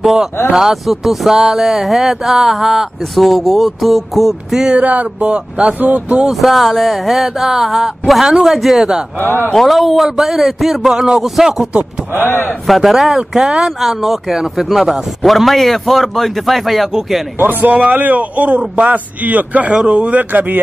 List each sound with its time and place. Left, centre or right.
0.0 s speech: centre
4.7 s speech: right
6.4 s speech: centre
9.2 s a man's voice: left
9.7 s speech: centre
12.3 s a man's voice: left
12.6 s speech: centre
17.4 s a man's voice: right
19.7 s speech: centre
20.2 s a man's voice: right